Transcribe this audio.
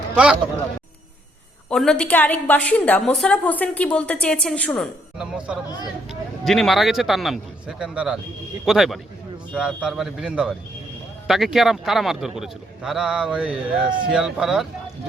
অন্যদিকে আরেক বাসিন্দা মোশাররফ হোসেন কি বলতে চেয়েছেন শুনুন। নাম মোশাররফ হোসেন। যিনি মারা গেছে তার নাম কি? সেকেন্দার আলী। কোথায় বাড়ি? তার বাড়ি বৃন্দাবাড়ি। তাকে কারা মারধর করেছিল? তারা ওই শিয়ালপাড়ার।